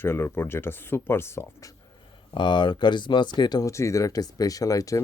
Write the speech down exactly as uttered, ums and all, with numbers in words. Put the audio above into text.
মেটেরিয়ালের উপর, যেটা super soft. আর charisma আজকে এটা হচ্ছে ঈদের একটা স্পেশাল আইটেম।